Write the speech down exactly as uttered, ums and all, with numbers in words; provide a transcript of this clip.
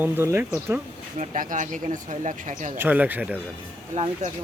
ধরলে কত? আপনার টাকা আসে এখানে ছয় লাখ ষাট হাজার। ছয় লাখ ষাট হাজার। তাহলে আমি তো।